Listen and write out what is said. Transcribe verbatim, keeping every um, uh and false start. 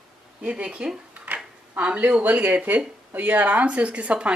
ये देखिए आंवले उबल गए थे और ये आराम से उसकी सब।